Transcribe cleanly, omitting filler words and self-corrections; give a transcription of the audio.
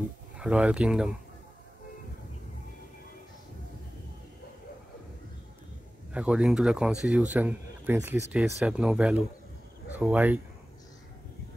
Royal kingdom. According to the constitution, princely states have no value. So why?